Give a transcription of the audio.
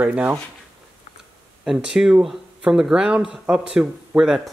Right now. And two, from the ground up to where that